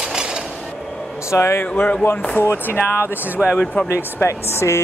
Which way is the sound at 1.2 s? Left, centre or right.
Left.